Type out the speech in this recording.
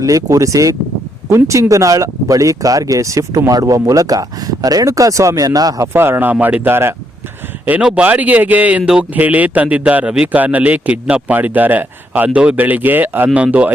ಕೂರಿಸಿ ಕುಂಚಿಂಗನಾಳ್ ಬಳಿ ಕಾರ್ಗೆ ಶಿಫ್ಟ್ ಮಾಡುವ ಮೂಲಕ ರೇಣುಕಾಸ್ವಾಮಿಯನ್ನ ಅಪಹರಣ ಮಾಡಿದ್ದಾರೆ. ಏನೋ ಬಾಡಿಗೆಗೆ ಎಂದು ಹೇಳಿ ತಂದಿದ್ದ ರವಿ ಕಾರ್ನಲ್ಲಿ ಕಿಡ್ನಾಪ್ ಮಾಡಿದ್ದಾರೆ. ಅಂದು ಬೆಳಿಗ್ಗೆ 11.